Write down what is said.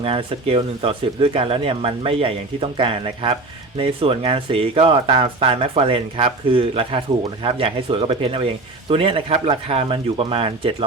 งานสเกล1ต่อ10 ด้วยกันแล้วเนี่ยมันไม่ใหญ่อย่างที่ต้องการนะครับ ในส่วนงานสีก็ตามสไตล์แม็กฟาเรนครับ คือราคาถูกนะครับ อยากให้สวยก็ไป paint เอาเอง ตัวนี้นะครับราคามันอยู่ประมาณ